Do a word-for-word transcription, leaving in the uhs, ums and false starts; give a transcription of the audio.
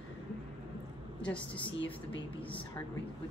Just to see if the baby's heart rate would